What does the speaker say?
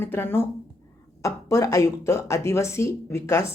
मित्रांनो, अप्पर आयुक्त आदिवासी विकास.